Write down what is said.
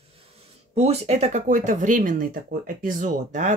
Пусть это какой-то временный такой эпизод, да,